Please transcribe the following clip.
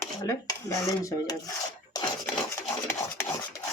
তাহলে ব্যালেন্স হয়ে যাবে।